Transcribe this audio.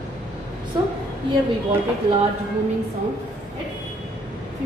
So here we got it large booming sound at.